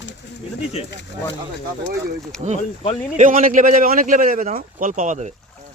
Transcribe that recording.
এই অনেক লেবে যাবে, অনেক লেবে যাবে, দাও কল পাওয়া যাবে।